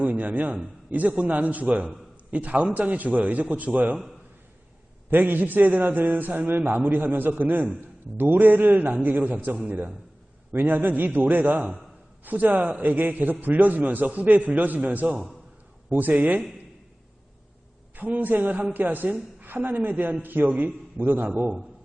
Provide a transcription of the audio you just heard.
있냐면 이제 곧 나는 죽어요. 이 다음 장에 죽어요. 이제 곧 죽어요. 120세에 되나 되는 삶을 마무리하면서 그는 노래를 남기기로 작정합니다. 왜냐하면 이 노래가 후자에게 계속 불려지면서, 후대에 불려지면서 모세의 평생을 함께 하신 하나님에 대한 기억이 묻어나고.